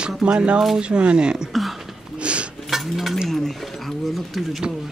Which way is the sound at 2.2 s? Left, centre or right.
Right.